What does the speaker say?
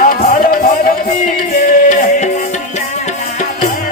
ભર ભર પીજે.